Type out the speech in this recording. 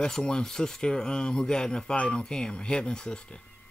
That's the one sister who got in a fight on camera, Heaven's sister.